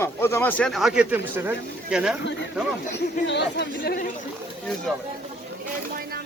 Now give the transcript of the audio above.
O zaman sen hak ettin bu sefer gene. Tamam mı? 100 lira.